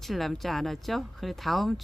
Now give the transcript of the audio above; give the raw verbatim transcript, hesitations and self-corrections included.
며칠 남지 않았죠? 그래 다음.